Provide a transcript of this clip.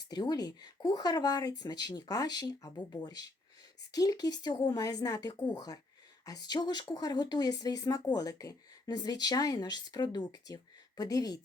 Кастрюлі кухар варить смачні каші або борщ. Скільки всього має знати кухар? А з чого ж кухар готує свої смаколики? Ну, звичайно ж, з продуктів. Подивіться.